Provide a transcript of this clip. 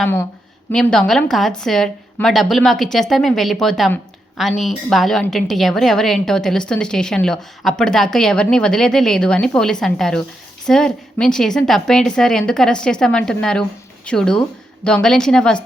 మేము దొంగలం కాదు సార్, మా డబ్బులు మాకు ఇచ్చేస్తే మేము వెళ్ళిపోతాం అని బాలు అంటుంటే ఎవరు ఎవరు ఏంటో తెలుస్తుంది స్టేషన్లో, అప్పటిదాకా ఎవరిని వదిలేదే లేదు అని పోలీస్ అంటారు. సార్ మేము చేసిన తప్పేంటి సార్, ఎందుకు అరెస్ట్ చేస్తామంటున్నారు? చూడు, దొంగలించిన వస్తువు.